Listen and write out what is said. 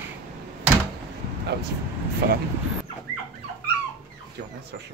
That was fun. Do you want this or should